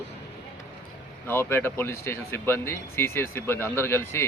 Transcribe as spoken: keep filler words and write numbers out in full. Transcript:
Nawabpet police station సిబ్బంది, CCS సిబ్బంది అందరు కలిసి.